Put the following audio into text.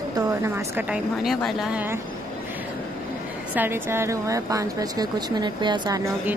तो नमाज़ का टाइम होने वाला है, 4:30 हुआ है, 5 बज के कुछ मिनट पे अज़ान होगी।